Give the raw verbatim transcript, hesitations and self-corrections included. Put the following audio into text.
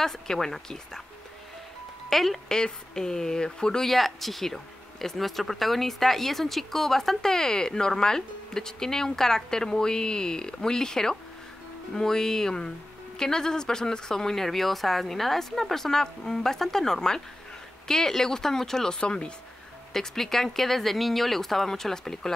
Que bueno, aquí está. Él es eh, Furuya Chihiro, es nuestro protagonista y es un chico bastante normal. De hecho, tiene un carácter muy, muy ligero, muy... Que no es de esas personas que son muy nerviosas ni nada. Es una persona bastante normal que le gustan mucho los zombies. Te explican que desde niño le gustaban mucho las películas.